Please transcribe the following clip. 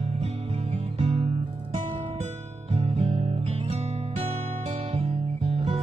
(no speech)